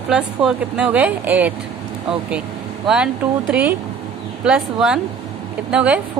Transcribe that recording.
Plus 4 कितने हो गए? 8। ओके, 1 2 3 प्लस 1 कितने हो गए?